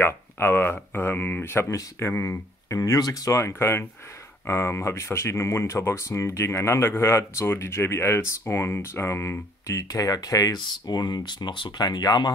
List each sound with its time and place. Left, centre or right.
0.0 s speech: left
1.7 s speech: left